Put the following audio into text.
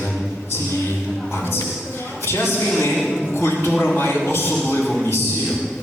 Цієї акції. В час війни культура має особливу місію.